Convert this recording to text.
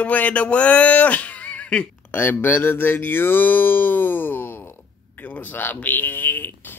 In the world. I'm better than you. Kemosabe.